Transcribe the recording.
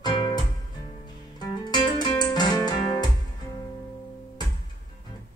(no speech)